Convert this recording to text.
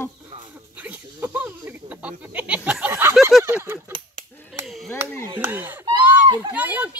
Meli, ¿por qué?